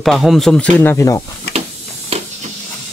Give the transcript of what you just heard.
ປ່າຮົ່ມຊົມຊື່ນນະພີ່ນ້ອງ.